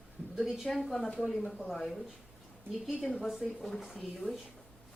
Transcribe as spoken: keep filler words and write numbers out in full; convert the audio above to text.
Вдовіченко Анатолій Миколайович, Нікітін Василь Олексійович.